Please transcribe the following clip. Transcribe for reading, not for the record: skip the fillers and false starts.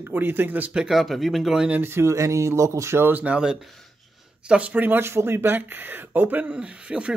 What do you think of this pickup? Have you been going into any local shows now that stuff's pretty much fully back open? Feel free.